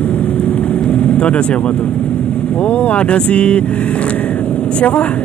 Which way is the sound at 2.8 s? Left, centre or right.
Left.